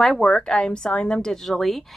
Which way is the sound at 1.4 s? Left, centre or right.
Centre.